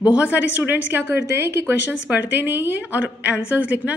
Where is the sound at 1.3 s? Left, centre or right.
Right.